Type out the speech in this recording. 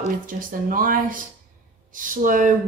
With just a nice, slow